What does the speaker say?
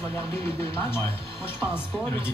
Va garder les deux matchs. Moi, je pense pas.